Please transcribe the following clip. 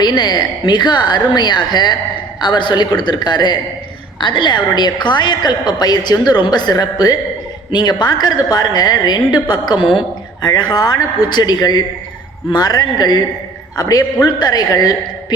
அப்படின்னு மிக அருமையாக அவர் சொல்லி கொடுத்துருக்காரு. அதில் அவருடைய காயக்கல்ப பயிற்சி வந்து ரொம்ப சிறப்பு. நீங்கள் பார்க்கறது பாருங்கள், ரெண்டு பக்கமும் அழகான பூச்செடிகள், மரங்கள், அப்படியே புல்தரைகள்.